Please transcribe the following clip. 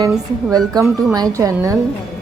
Friends, welcome to my channel.